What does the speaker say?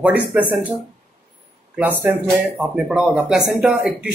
What is placenta? Class 10th में आपने पढ़ा होगा। प्लेसेंटा एक।